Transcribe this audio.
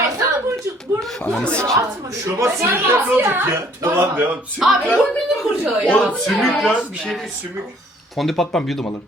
Sana burnunu Ananı sikeyim. Atma. Şoma sümükler ne olacak ya? Tamam devam. Sümük lan. Abi burnunu kurcalayın. Oğlum sümük lan. Bir şey değil sümük. Fondip atmam, bir yudum alırım.